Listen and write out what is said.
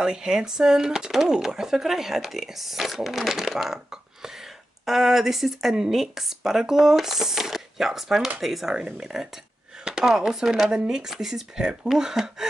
Sally Hansen. Oh, I forgot I had this. It's all the way at the back. This is a NYX Buttergloss. Yeah, I'll explain what these are in a minute. Oh, also another NYX. This is purple.